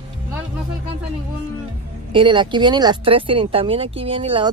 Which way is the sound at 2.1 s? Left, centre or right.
Centre.